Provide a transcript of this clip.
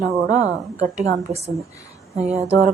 కూడా గట్టిగా అనిపిస్తుంది. దోర.